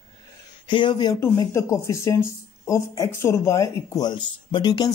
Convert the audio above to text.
Here we have to make the coefficients of x or y equals, but you can